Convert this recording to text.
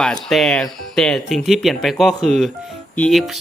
แต่สิ่งที่เปลี่ยนไปก็คือ EXP.